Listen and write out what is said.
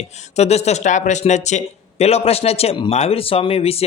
તો દોસ્તો, સ્ટાર પ્રશ્ન છે. પહેલો પ્રશ્ન છે, મહાવીર સ્વામી વિશે.